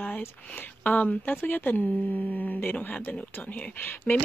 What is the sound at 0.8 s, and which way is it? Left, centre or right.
A woman's voice, left.